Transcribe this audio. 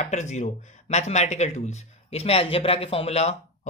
Chapter 0 mathematical tools, इसमें algebra के formula.